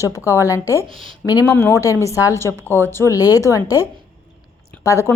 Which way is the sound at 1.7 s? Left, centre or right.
Left.